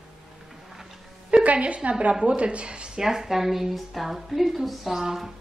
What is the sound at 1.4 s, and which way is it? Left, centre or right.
A woman's voice, right.